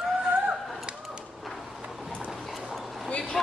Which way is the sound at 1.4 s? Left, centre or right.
Centre.